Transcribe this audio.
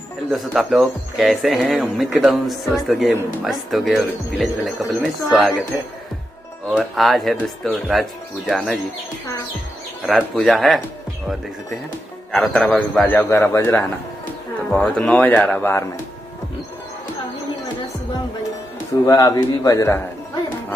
Hello दोस्तों, तो आप लोग कैसे हैं? उम्मीद करता हूँ स्वस्थ हो गए, मस्त हो गए और विलेज वाले कपल में स्वागत है। और आज है दोस्तों राज पूजा ना जी? हाँ। राज पूजा है और देख सकते हैं चारों तरफ अभी बाजा वगैरह बज रहा है ना, तो बहुत नॉइज आ रहा है बाहर में। अभी नहीं बज रहा, सुबह में बज रहा है। सुबह अभी भी बज रहा है।